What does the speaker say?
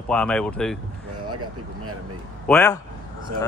While I'm able to. Well, I got people mad at me. Well, So.